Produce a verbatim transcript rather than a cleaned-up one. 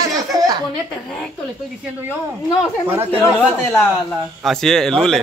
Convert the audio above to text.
Ponete recto, le estoy diciendo yo. No, se me Pero levante la, la... Así es, el lule.